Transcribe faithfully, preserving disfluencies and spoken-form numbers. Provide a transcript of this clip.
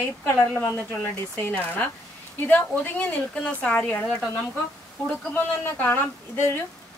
കളറിൽ വന്നിട്ടുള്ള ഡിസൈനാണ്. ഇത് ഒതുങ്ങി നിൽക്കുന്ന സാരിയാണ് കേട്ടോ. നമുക്ക് ഉടുക്കുമ്പോൾ തന്നെ കാണാം ഇതൊരു.